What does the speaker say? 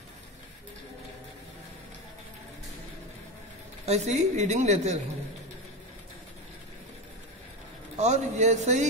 ऐसे ही रीडिंग लेते रहेंगे और जैसे ही।